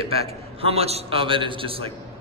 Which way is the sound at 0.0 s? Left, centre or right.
Right.